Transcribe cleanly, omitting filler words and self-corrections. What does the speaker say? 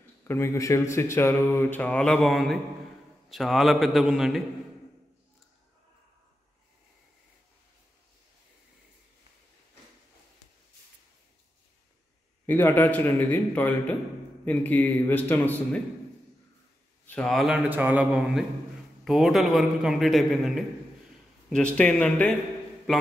ఇక్కడ మీకు షెల్ఫ్స్ ఇచ్చారు, చాలా బాగుంది, చాలా పెద్దగా ఉందండి. ఇది అటాచ్డ్ అండి, ఇది టాయిలెట్. దీనికి వెస్టర్న్ వస్తుంది. చాలా అంటే చాలా బాగుంది. Total work complete అయిపోయిందండి. జస్ట్ ఏంటంటే.